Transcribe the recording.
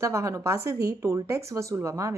વાહનો પાસેથી toll tax વસૂલવામાં આવે.